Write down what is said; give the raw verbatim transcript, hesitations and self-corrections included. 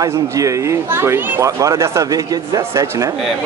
Mais um dia aí, foi agora dessa vez dia dezessete, né? É.